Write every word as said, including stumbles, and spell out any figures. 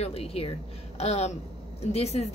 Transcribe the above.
Here. Um, this is